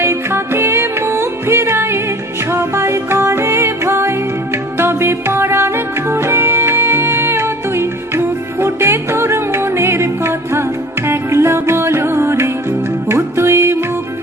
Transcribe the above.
থাকে মুখ ফিরায়ে, সবাই করে ভয়, তবে পরাণ খুলে ও তুই মুখ ফুটে তোর মনের কথা একলা বলো রে, ও তুই মুখ।